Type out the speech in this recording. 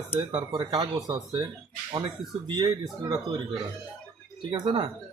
আছে, তারপরে কাগজ আছে, অনেক কিছু দিয়েই ডিসপ্লেটা তৈরি করা, ঠিক আছে না?